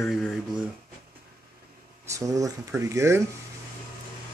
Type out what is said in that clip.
Very, very blue. So they're looking pretty good.